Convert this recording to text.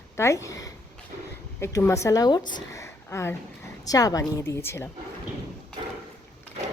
তাই একটু মশলা ওটস আর চা বানিয়ে দিয়েছিলাম।